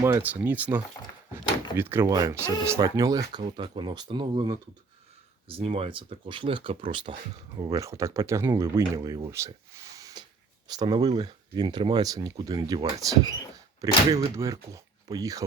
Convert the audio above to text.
Тримається міцно. Відкриваємо, все достатньо легко. Отак воно встановлено тут. Знімається також легко, просто вверх отак потягнули, вийняли його, все. Встановили, він тримається, нікуди не дівається. Прикрили дверку, поїхали.